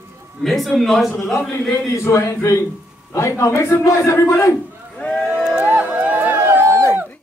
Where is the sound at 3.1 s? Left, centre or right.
Left.